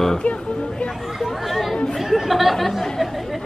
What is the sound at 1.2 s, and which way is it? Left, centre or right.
Chatter, centre.